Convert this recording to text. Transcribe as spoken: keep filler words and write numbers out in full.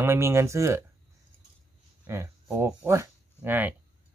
ไม่มีเงินซื้อ ปลูกโอ้ยง่าย